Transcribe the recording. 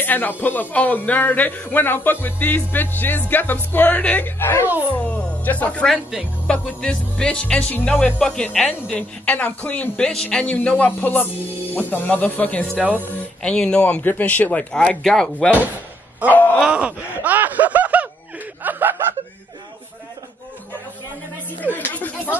And I pull up all nerdy. When I fuck with these bitches, got them squirting. Ay. Just a friend thing. Fuck with this bitch and she know it fucking ending. And I'm clean, bitch, and you know I pull up with the motherfucking stealth. And you know I'm gripping shit like I got wealth. Oh.